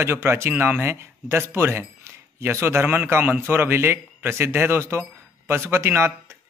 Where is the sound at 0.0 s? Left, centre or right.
Right.